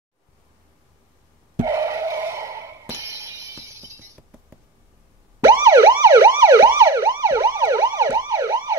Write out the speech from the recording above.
(no speech)